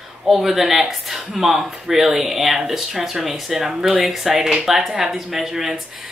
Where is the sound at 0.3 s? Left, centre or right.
Centre.